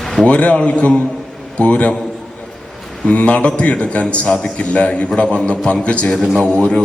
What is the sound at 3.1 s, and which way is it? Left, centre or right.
Speech, left.